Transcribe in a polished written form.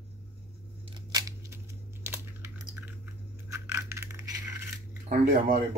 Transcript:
अंडे हमारे।